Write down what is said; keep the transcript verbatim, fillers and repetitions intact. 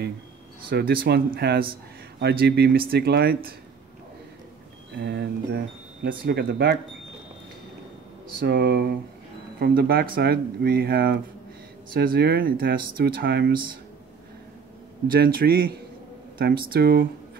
So this one has R G B Mystic Light, and uh, let's look at the back. So from the back side we have, says here it has two times Gen three times two.